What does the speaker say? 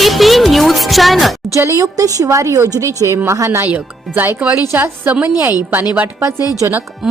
News channel. जलयुक्त शिवार योजनेचे महानायक, जायकवाडीच्या समन्यायी पाणी वाटपाचे जनक.